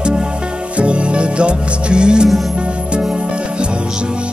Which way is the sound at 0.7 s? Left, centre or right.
Right.